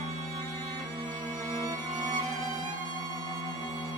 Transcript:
(no speech)